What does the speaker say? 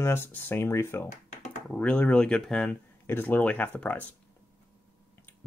This same refill. Really, really good pen. It is literally half the price.